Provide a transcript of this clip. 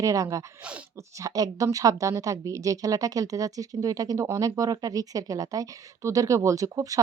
রে রাঙ্গা, একদম সাবধানে থাকবি। যে খেলাটা খেলতে যাচ্ছিস কিন্তু এটা কিন্তু অনেক বড় একটা রিস্কের খেলা। তাই তোদেরকে বলছি খুব।